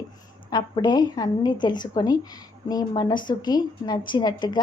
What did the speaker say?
అప్పుడే అన్నీ తెలుసుకొని నీ మనస్సుకి నచ్చినట్టుగా.